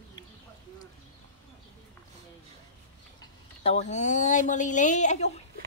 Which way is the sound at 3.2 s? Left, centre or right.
Centre.